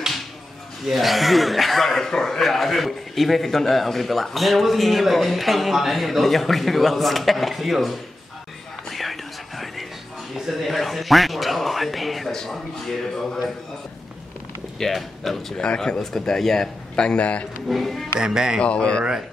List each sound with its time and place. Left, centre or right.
0.8 s a man's voice: centre
8.9 s whispering: centre
10.3 s a sound: centre
10.6 s a man's voice: centre
14.8 s a man's voice: centre
15.5 s speech: left
16.0 s speech: centre; by 17.5 s left
17.6 s a man's voice: centre
18.2 s speech: centre
18.6 s speech: left